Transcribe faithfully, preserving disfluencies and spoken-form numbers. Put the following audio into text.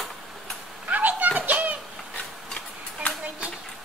Tarik lagi. Tarik lagi.